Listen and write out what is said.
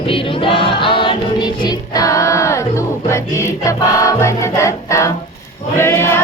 बिरुदा आणुनी चित्ता, तू पतित पावन दत्ता. वळया.